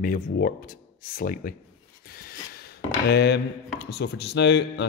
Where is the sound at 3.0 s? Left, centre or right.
Left.